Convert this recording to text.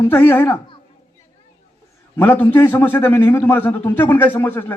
तुमचाही आहे ना, मला तुमच्याही समस्या द्या. मी नेहमी तुम्हाला सांगतो, तुमच्या पण काही समस्या असल्या.